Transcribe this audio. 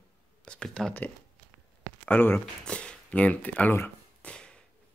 Aspettate. Allora, niente, allora.